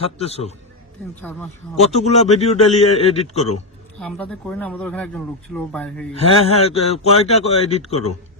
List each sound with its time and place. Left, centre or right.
0.0 s a man's voice: centre
1.2 s speech: centre
1.8 s a man's voice: centre
4.0 s speech: centre
6.1 s a man's voice: centre